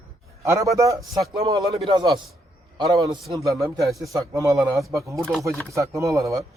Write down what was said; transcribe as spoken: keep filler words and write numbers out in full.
Arabada saklama alanı biraz az. Arabanın sıkıntılarından bir tanesi saklama alanı az. Bakın, burada ufacık bir saklama alanı var.